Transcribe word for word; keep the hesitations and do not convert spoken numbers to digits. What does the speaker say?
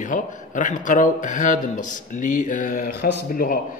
راح نقراو هذا النص اللي خاص باللغة.